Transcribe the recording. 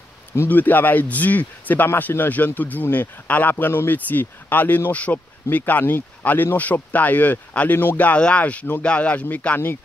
Nou dwe travay di, se pa mache nan jèn tout jounen. Al aprann yon metye, ale nan shop mekanik, ale nan shop tayè, ale nan garaj, nan garaj mekanik.